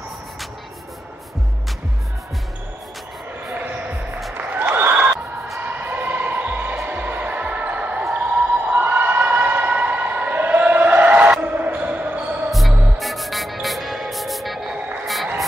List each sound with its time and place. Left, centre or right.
4.3 s a sound: right
5.6 s music: right
6.9 s basketball bounce: right
8.1 s a sound: right
11.4 s music: right
12.4 s music: centre